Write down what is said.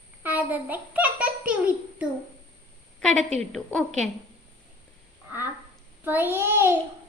അതിനെ കടത്തി വിട്ടു. കടത്തി വിട്ടു. ഓക്കെ. അപ്പോഴേ.